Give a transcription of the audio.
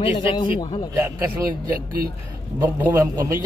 कश्मीर की भूमि हमको मिल।